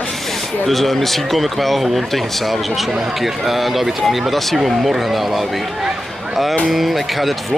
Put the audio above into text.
Dus misschien kom ik wel gewoon tegen s'avonds of zo nog een keer. Dat weet ik nog niet, maar dat zien we morgen dan wel weer. Ik ga dit vlog.